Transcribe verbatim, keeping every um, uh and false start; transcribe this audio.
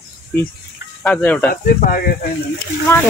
आज एउटा।